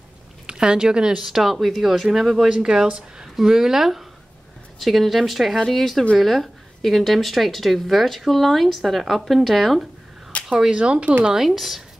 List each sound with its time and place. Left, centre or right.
0.5 s speech: centre
10.5 s speech: centre
11.3 s speech: centre